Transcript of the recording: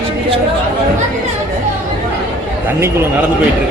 தண்ணிக்குள்ள நடந்து போயிட்டு.